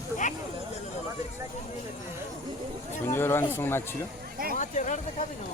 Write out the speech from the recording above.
সঞ্জয় রয়ের সঙ্গে নাচছিল।